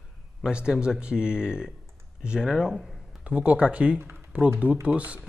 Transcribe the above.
Nós temos aqui General. Então vou colocar aqui produtos.